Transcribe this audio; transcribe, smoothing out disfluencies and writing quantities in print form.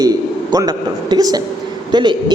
Conductor, ঠিক আছে? তাহলে।